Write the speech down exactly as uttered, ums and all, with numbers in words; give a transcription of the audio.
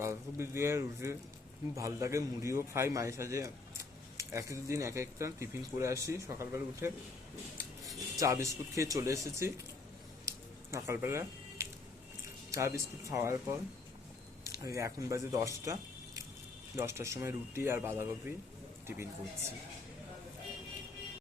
বাঁধাকপি দিয়ে রুটি খুব ভালো লাগে, মুড়িও খাই মাঝে সাঝে। এক এক দিন এক একটা টিফিন করে আসি। সকালবেলা উঠে চা বিস্কুট খেয়ে চলে এসেছি। সকালবেলা চা বিস্কুট খাওয়ার পর এখন বাজে দশটা, দশটার সময় রুটি আর বাঁধাকপি টিফিন করছি।